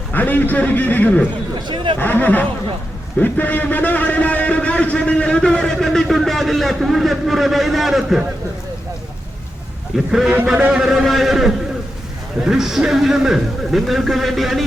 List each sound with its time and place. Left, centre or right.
0.1 s a man's voice: left
1.6 s speech: right
2.0 s a man's voice: left; by 8.2 s centre
10.1 s a man's voice: centre